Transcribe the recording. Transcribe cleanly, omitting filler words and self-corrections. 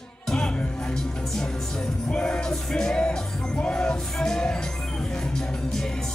Now you gon' tell us that the world's fair, the world's fair. And now we getting.